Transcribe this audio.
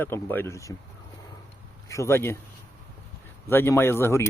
Байдуже чим. Що ззаді має загоріти.